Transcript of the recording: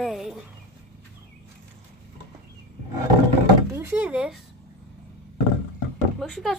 Hey. Do you see this? Make sure you guys